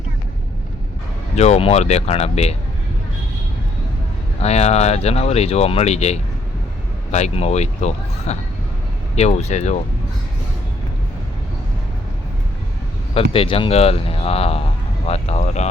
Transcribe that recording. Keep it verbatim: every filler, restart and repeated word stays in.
જો મોર દેખાણા બે. અહીંયા જનાવર જોવા મળી જાય ભાગમાં હોય તો, એવું છે. જો ફરતે જંગલ ને આ વાતાવરણ.